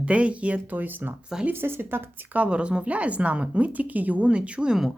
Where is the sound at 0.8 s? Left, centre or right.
Right.